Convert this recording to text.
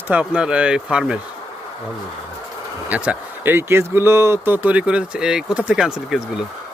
আপনার এই ফার্মের? আচ্ছা, এই কেসগুলো তো তৈরি করে কোথা থেকে আনছেন কেসগুলো?